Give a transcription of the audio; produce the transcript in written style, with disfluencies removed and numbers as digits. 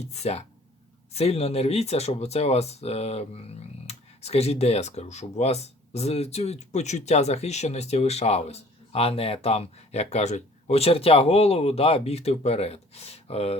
Сильно не рвіться, щоб оце у вас, скажіть, де я скажу, щоб у вас почуття захищеності лишалось, а не там, як кажуть, очертя голову, да, бігти вперед.